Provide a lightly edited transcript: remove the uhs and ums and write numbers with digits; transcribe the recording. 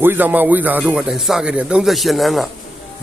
ဝိဇ္ဇာမဝိဇ္ဇာတို့ကတိုင်စခဲ့တဲ့38လမ်းက။